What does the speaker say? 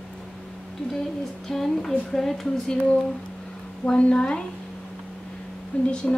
Today is 10 April 2019. Condition.